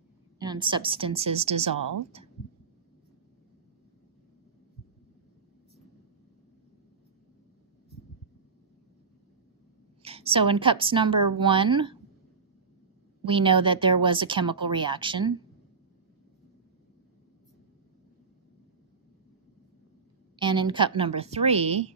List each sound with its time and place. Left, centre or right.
0.4 s speech: centre
10.0 s speech: centre
13.2 s speech: centre
20.3 s speech: centre